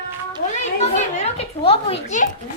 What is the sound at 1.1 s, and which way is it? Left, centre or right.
A woman's voice, left.